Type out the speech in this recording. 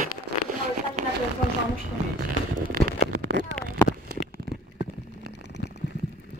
Michał jest taki nakręcony, że on musi to mieć.